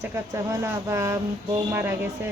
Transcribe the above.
কাচ্চা হয় না বা বউ মারা গেছে।